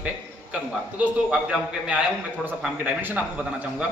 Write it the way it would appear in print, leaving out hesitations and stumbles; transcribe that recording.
करूंगा। तो दोस्तों अब जहाँ पे मैं आया हूँ, मैं थोड़ा सा फार्म के डायमेंशन आपको बताना चाहूंगा।